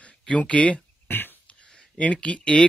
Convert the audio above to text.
क्योंकि इनकी एक।